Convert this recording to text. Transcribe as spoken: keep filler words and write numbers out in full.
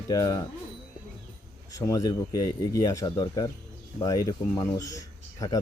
এটা সমাজের বুকে এগিয়ে আসা দরকার বা এরকম মানুষ থাকা।